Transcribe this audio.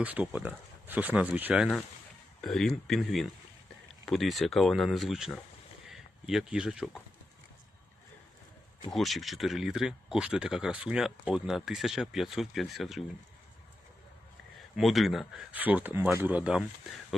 Листопада. Сосна звичайна, Грін Пінгвін. Подивіться, яка вона незвична, як їжачок. Горщик 4 літри, коштує така красуня 1550 гривень. Модрина, сорт Мадурадам.